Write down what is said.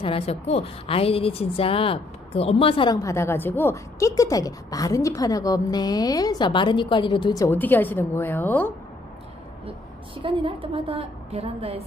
잘하셨고 아이들이 진짜 그 엄마 사랑 받아가지고 깨끗하게 마른 잎 하나가 없네. 자, 마른 잎 관리를 도대체 어떻게 하시는 거예요? 시간이 날 때마다 베란다에서.